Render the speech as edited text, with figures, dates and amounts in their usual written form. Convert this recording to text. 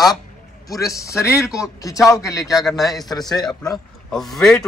आप पूरे शरीर को खिंचाव के लिए क्या करना है, इस तरह से अपना वेट।